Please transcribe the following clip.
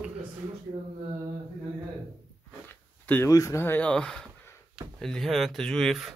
بس المشكلة ان فيها نهاية. تجويف هاي اللي هي تجويف.